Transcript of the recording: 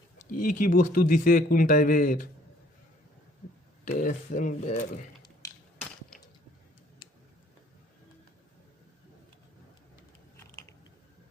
কি কি বস্তু দিছে, কোন টাইপের।